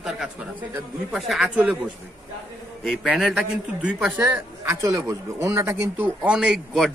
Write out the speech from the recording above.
তার কাজ করা আছে। এটা দুই পাশে আঁচলে বসবে, এই প্যানেলটা কিন্তু দুই পাশে আঁচলে বসবে। ওড়নাটা কিন্তু অনেক।